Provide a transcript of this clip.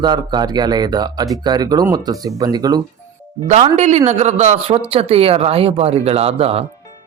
ಕಾರ್ಯಾಲಯದ ಅಧಿಕಾರಿಗಳು ಮತ್ತು ಸಿಬ್ಬಂದಿಗಳು, ದಾಂಡೇಲಿ ನಗರದ ಸ್ವಚ್ಛತೆಯ ರಾಯಭಾರಿಗಳಾದ.